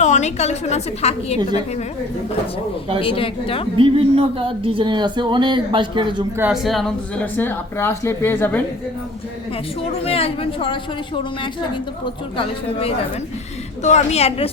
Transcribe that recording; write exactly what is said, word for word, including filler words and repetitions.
অনেক কালেকশন আছে, থাকি একটা দেখাই ভাইয়া। এটা একটা। বিভিন্ন ডিজাইনের আছে, অনেক বাইশ ক্যারেটের ঝুমকা আছে আনন্দ জুয়েলার্সে, আপনারা আসলে পেয়ে যাবেন। হ্যাঁ, শোরুমে আসবেন, সরাসরি শোরুমে আসলে কিন্তু প্রচুর কালেকশন পেয়ে যাবেন। তো আমি অ্যাড্রেস।